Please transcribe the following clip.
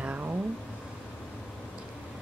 Now.